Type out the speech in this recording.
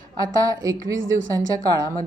आता 21 दिवसांच्या काळामध्ये.